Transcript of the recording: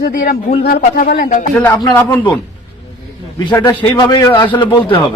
যদি এরকম ভুলভাল কথা বলেন তাহলে আসলে আপনার আপন বোন, বিষয়টা সেইভাবেই আসলে বলতে হবে।